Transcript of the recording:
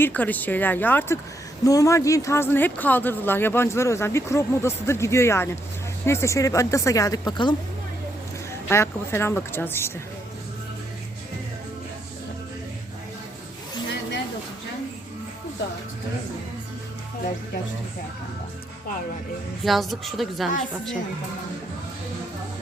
Bir karış şeyler ya, artık normal giyim tarzını hep kaldırdılar. Yabancılara özel bir crop modasıdır gidiyor yani. Neyse, şöyle bir Adidas'a geldik bakalım. Ayakkabı falan bakacağız işte. Nerede oturacağım? Burada. Gerçi Türk arkamda. Var var evimiz. Yazlık şu da güzelmiş bak şimdi.